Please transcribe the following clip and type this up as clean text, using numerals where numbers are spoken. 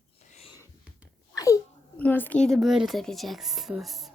Ay, maskeyi de böyle takacaksınız.